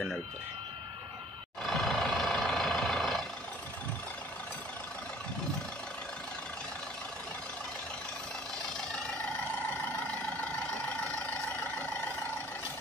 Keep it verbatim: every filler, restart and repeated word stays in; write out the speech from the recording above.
Channel પર.